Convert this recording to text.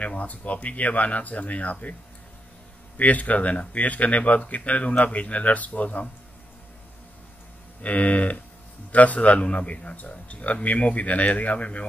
वहाँ से कॉपी किया बाइनांस से, हमने यहाँ पे पेस्ट कर देना। पेस्ट करने के बाद कितने लूना भेजना है, let's suppose हम 10,000 लूना भेजना चाह रहे हैं, ठीक है। और मेमो भी देना है, यहाँ पे मेमो।